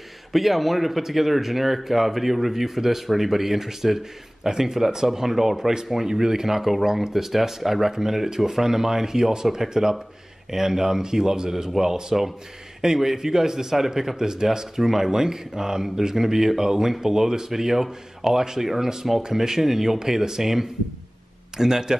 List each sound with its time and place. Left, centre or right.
0.3 s speech: centre; by 14.7 s right
14.8 s speech: centre